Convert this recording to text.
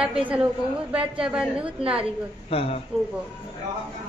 पेशन को बच्चा बंद होत नारी को। हाँ। वो।